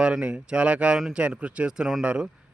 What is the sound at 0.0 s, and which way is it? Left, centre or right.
Speech, centre.